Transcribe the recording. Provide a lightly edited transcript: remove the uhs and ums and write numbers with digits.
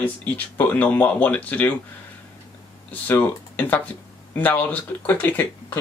Each button on what I want it to do. So in fact, now I'll just quickly click.